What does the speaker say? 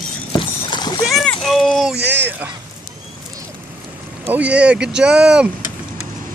You did it! Oh yeah! Oh yeah, good job!